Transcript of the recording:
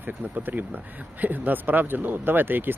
Не потрібна. Насправді, ну давайте якісь.